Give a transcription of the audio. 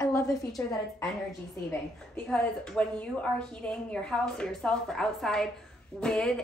I love the feature that it's energy saving, because when you are heating your house or yourself or outside with